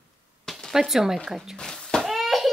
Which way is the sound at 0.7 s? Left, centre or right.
Centre.